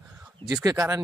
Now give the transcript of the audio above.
जिसके कारण।